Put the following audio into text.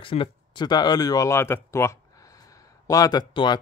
Sinne sitä öljyä laitettua.